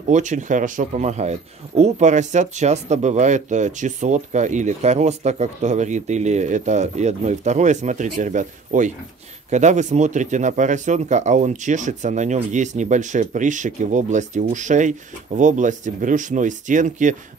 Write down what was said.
Очень хорошо помогает. У поросят часто бывает чесотка или короста, как кто говорит, или это и одно, и второе. Смотрите, ребят, ой, когда вы смотрите на поросенка, а он чешется, на нем есть небольшие прыщики в области ушей, в области брюшной стенки.